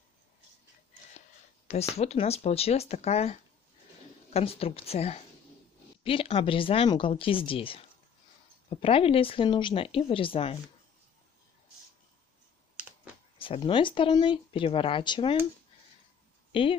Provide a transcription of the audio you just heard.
То есть вот у нас получилась такая конструкция. Теперь обрезаем уголки здесь. Поправили, если нужно, и вырезаем. С одной стороны переворачиваем и